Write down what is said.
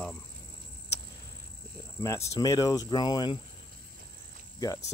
Matt's tomatoes growing. Got